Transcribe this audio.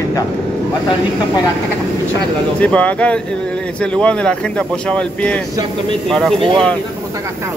Va a estar listo para echarla, loco. Sí, pero acá es el lugar donde la gente apoyaba el pie. Exactamente. Para jugar. Mira cómo está gastado.